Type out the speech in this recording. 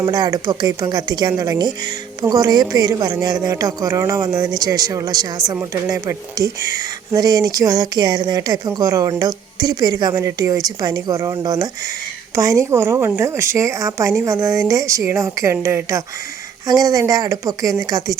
നമ്മുടെ അടുപ്പൊക്കെ ഇപ്പം കത്തിക്കാൻ തുടങ്ങി. അപ്പം കുറേ പേര് പറഞ്ഞായിരുന്നു കേട്ടോ കൊറോണ വന്നതിന് ശേഷമുള്ള ശ്വാസം മുട്ടലിനെ പറ്റി. അന്നേരം എനിക്കും അതൊക്കെയായിരുന്നു കേട്ടോ. ഇപ്പം കുറവുണ്ട്. ഒത്തിരി പേര് കമൻറ്റിട്ട് ചോദിച്ചു പനി കുറവുണ്ടോയെന്ന്. പനി കുറവുണ്ട്, പക്ഷേ ആ പനി വന്നതിൻ്റെ ക്ഷീണമൊക്കെ ഉണ്ട് കേട്ടോ. അങ്ങനെ തന്നെ അടുപ്പൊക്കെ ഒന്ന് കത്തിച്ച്.